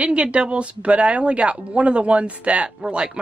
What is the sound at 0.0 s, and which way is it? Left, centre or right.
Speech, right.